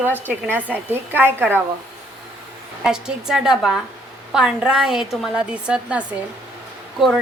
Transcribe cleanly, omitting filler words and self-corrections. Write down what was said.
दिवस टिकण्यासाठी काय करावं? प्लॅस्टिकचा डबा पांढरा आहे, तुम्हाला दिसत नसेल. कोरडा.